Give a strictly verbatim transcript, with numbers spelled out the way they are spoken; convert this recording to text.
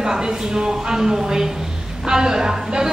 Fino a noi. Allora, da